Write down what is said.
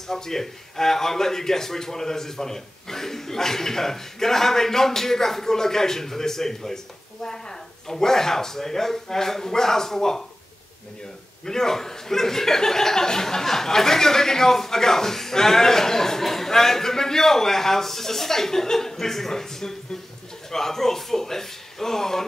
Up to you. I'll let you guess which one of those is funnier. Can I have a non-geographical location for this scene, please? A warehouse. A warehouse, there you go. Warehouse for what? Manure. Manure. I think you're thinking of a girl. The manure warehouse. It's a stable. Missing words. Right, I brought a forklift. Oh,